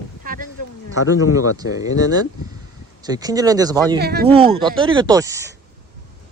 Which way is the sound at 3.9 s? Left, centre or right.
Right.